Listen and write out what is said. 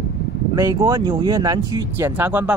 美国纽约南区检察官办。